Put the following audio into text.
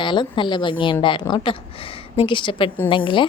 നല്ല ഭംഗിയുണ്ടായിരുന്നു കേട്ടോ. നിങ്ങൾക്ക് ഇഷ്ടപ്പെട്ടിട്ടുണ്ടെങ്കിൽ.